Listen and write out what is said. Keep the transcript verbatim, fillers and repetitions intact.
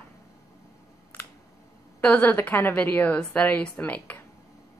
Those are the kind of videos that I used to make.